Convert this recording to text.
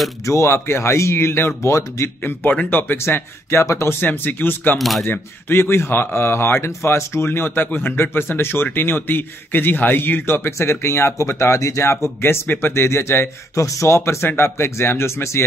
और जो आपके हाई यील्ड हैं और बहुत इंपॉर्टेंट टॉपिक्स हैं, क्या पता उससे एमसीक्यूज कम आ जाए। तो ये कोई hard and fast rule नहीं होता, कोई 100% अश्योरिटी नहीं होती कि जी high yield topics अगर कहीं आपको बता दिए जाए, आपको गेस पेपर दे दिया जाए तो 100% आपका एग्जाम जो उसमें।